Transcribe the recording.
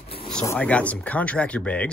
So I got some contractor bags.